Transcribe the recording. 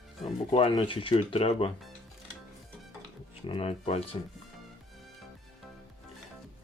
Ну, буквально чуть-чуть треба. Можна навіть пальцем.